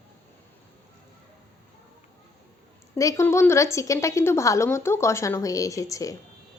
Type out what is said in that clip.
দেখুন বন্ধুরা, চিকেনটা কিন্তু ভালো মতো কষানো হয়ে এসেছে।